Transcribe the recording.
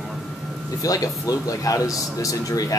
Did it feel like a fluke? Like, how does this injury happen?